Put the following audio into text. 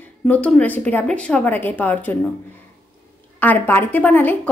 নতুন রেসিপির আপডেট সবার আগে পাওয়ার জন্য। আর বাড়িতে বানালে।